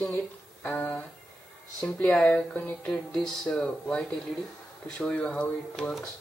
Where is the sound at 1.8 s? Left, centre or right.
Centre.